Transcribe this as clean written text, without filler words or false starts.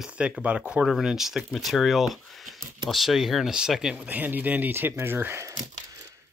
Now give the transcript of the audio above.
Thick, about a quarter of an inch thick material. I'll show you here in a second with a handy dandy tape measure.